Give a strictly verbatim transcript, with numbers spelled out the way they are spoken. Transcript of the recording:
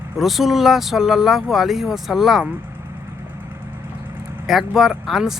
রসুলুল্লাহ সাল্লাল্লাহু আলাইহি ওয়াসাল্লাম একবার আনসার।